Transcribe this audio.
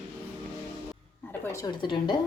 അരപ്പൊഴിച്ച് കൊടുത്തിട്ടുണ്ട്.